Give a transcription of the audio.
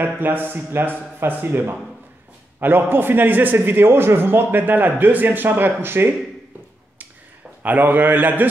4 places, 6 places facilement. Alors pour finaliser cette vidéo, je vous montre maintenant la deuxième chambre à coucher. Alors la